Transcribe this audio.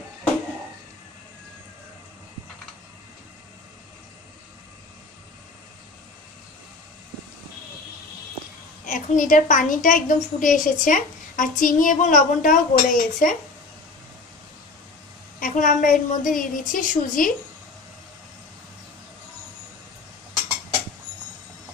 এখন এটার পানিটা একদম ফুটে এসেছে আর চিনি এবং লবণটাও গলে গেছে। এখন আমরা এর মধ্যে দিয়ে দিচ্ছি সুজি।